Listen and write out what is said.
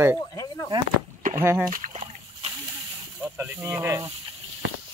ᱦᱮᱸ, ᱦᱮᱸ।